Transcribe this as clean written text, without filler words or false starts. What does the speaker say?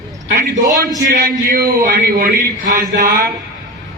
आणि दोन चिरंजीव आणि वडील खासदार.